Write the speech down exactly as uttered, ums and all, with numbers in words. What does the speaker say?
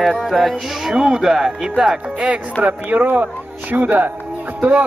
Это чудо! Итак, экстра Пьеро, чудо. Кто